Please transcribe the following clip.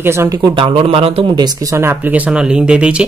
ଆପ୍ଲିକେସନଟିକୁ download ମାରନ୍ତୁ। ମୁଁ ଡେସ୍କ୍ରିପସନରେ ଆପ୍ଲିକେସନର link ଦେଇଦେଇଛି।